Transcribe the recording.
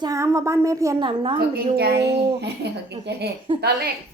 จามว่าบ้านแม่เพียนน่ะเนาะ เขาเกรงใจ เขาเกรงใจ ตอนแรก